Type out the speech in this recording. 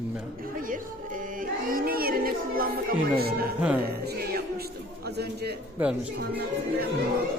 Mi? Hayır, iğne yerine kullanmak amaçlı İğne yerine, he. şey yapmıştım. Az önce Vermiştim. anlattım. Yani bunu.